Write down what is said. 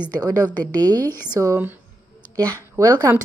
Is the order of the day. So yeah, welcome.